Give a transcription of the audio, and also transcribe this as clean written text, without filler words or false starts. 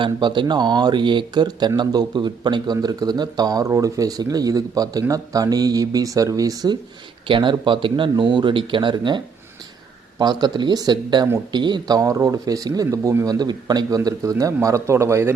பார்த்தீங்கன்னா 6 ஏக்கர் தென்னந்தோப்பு விற்பனைக்கு வந்திருக்குதுங்க. தார் ரோடு ஃபேஸிங்கில். இதுக்கு பார்த்தீங்கன்னா தனி இபி சர்வீஸு, கிணறு பார்த்தீங்கன்னா 100 அடி கிணறுங்க. பக்கத்துலேயே செக் டேம் ஒட்டியே தார் ரோடு ஃபேஸிங்கில் இந்த பூமி வந்து விற்பனைக்கு வந்திருக்குதுங்க. மரத்தோட வயது.